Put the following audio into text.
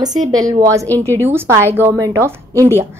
Bill was introduced by Government of India.